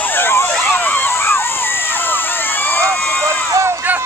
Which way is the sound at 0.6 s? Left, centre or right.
Left.